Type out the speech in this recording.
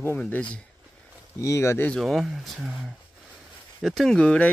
보면 되지. 이해가 되죠? 자, 여튼 그래.